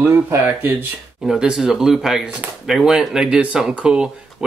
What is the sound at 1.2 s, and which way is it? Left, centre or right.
Speech, centre.